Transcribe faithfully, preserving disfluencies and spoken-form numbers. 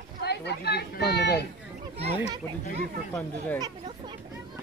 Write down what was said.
So what did you do for fun today? What did you do for fun today?